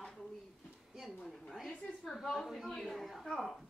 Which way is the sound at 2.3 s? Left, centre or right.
Centre.